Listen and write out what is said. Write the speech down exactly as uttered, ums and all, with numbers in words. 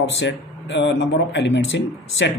Of set, uh, number of elements in set.